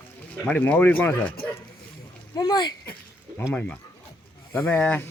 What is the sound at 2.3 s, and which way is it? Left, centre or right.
Speech, left.